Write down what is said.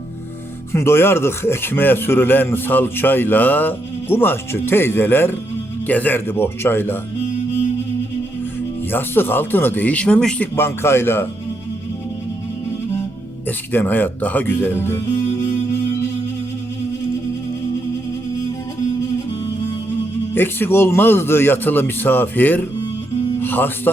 Doyardık ekmeğe sürülen salçayla, kumaşçı teyzeler gezerdi bohçayla. Yastık altını değişmemiştik bankayla. Eskiden hayat daha güzeldi. Eksik olmazdı yatılı misafir, hasta.